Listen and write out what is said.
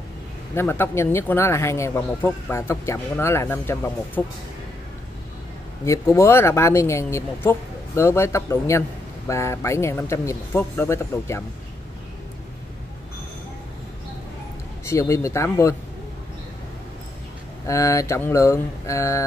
Nếu mà tốc nhanh nhất của nó là 2.000 vòng một phút và tốc chậm của nó là 500 vòng một phút. Nhịp của búa là 30.000 nhịp một phút đối với tốc độ nhanh và 7.500 nhịp một phút đối với tốc độ chậm. Sử dụng pin 18V. Trọng lượng.